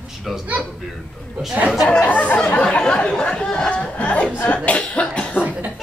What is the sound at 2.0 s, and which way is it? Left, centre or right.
Speech, left.